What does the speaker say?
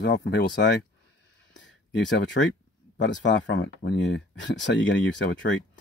Often people say, give yourself a treat, but it's far from it when you say you're going to give yourself a treat.